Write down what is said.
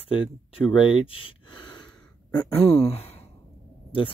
To Rage. This